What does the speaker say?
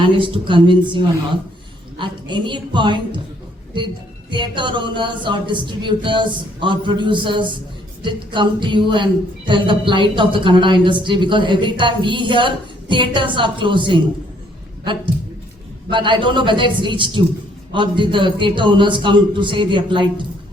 Managed to convince you and all. At any point, did theatre owners or distributors or producers did come to you and tell the plight of the Kannada industry? Because every time we hear theatres are closing, but I don't know whether it's reached you or did the theatre owners come to say their plight?